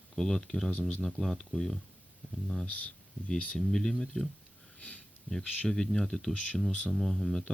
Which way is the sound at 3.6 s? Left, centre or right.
Centre.